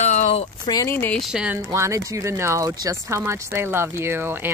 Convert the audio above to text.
So Franny Nation wanted you to know just how much they love you.